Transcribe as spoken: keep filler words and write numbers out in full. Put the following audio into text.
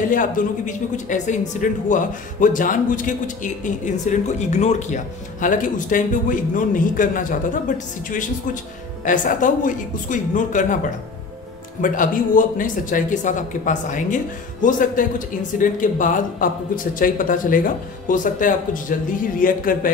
पहले आप दोनों के बीच में कुछ ऐसा इंसिडेंट हुआ, वो जानबूझ के कुछ इंसिडेंट को इग्नोर किया। हालांकि उस टाइम पे वो इग्नोर नहीं करना चाहता था, बट सिचुएशंस कुछ ऐसा था वो उसको इग्नोर करना पड़ा। बट अभी वो अपने सच्चाई के साथ आपके पास आएंगे। हो सकता है कुछ इंसिडेंट के बाद आपको कुछ सच्चाई पता चलेगा, हो सकता है आप कुछ जल्दी ही रिएक्ट कर पाए।